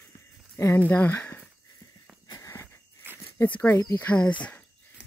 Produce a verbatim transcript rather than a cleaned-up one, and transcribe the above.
And uh, it's great because